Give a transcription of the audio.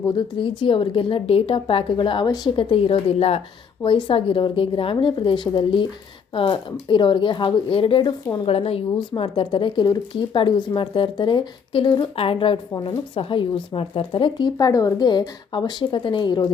3G ಅವರಿಗೆಲ್ಲ data ಪ್ಯಾಕ್ಗಳ ಅವಶ್ಯಕತೆ ಇರೋದಿಲ್ಲ. ವಯಸ್ಸಾಗಿರೋರಿಗೆ, ಗ್ರಾಮೀಣ ಪ್ರದೇಶದಲ್ಲಿ ಇರೋರಿಗೆ ಹಾಗೂ ಎರಡೆರಡು ಫೋನ್ಗಳನ್ನು ಯೂಸ್ ಮಾಡ್ತಾ ಇರ್ತಾರೆ. ಕೆಲವರು ಕೀಪ್ಯಾಡ್ ಯೂಸ್ ಮಾಡ್ತಾ ಇರ್ತಾರೆ, ಕೆಲವರು ಆ್ಯಂಡ್ರಾಯ್ಡ್ ಫೋನನ್ನು ಸಹ ಯೂಸ್ ಮಾಡ್ತಾ ಇರ್ತಾರೆ. ಕೀಪ್ಯಾಡ್ ಅವ್ರಿಗೆ ಅವಶ್ಯಕತೆಯೇ ಇರೋದಿಲ್ಲ.